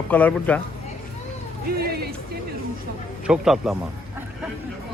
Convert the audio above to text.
Şapkalar burada. Yok yok yok, istemiyorum uşak. Çok tatlı ama.